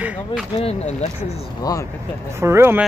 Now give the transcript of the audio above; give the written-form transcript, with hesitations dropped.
Nobody's been in Alexis' vlog. What the heck? For real, man.